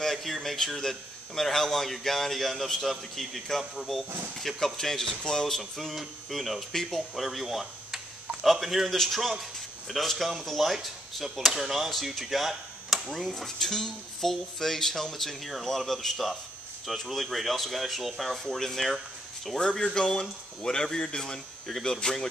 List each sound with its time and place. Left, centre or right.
0.0 s speech: centre
5.9 s speech: centre
6.7 s speech: centre
7.2 s speech: centre